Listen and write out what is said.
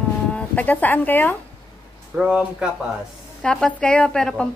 Taga saan kayo? From Capas. Capas kayo, pero Opo.